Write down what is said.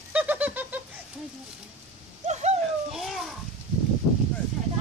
Can I do it again? Woohoo! Yeah.